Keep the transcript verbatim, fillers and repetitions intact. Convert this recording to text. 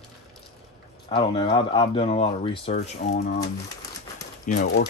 I don't know. I've, I've done a lot of research on, um, you know,